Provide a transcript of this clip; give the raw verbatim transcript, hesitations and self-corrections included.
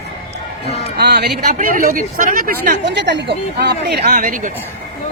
ஆ, very good. அப்படியே இரு லோகித். சரவண கிருஷ்ணா, கொஞ்சம் தள்ளிக்கோ. ஆ, அப்படியே இரு. ஆ, very good.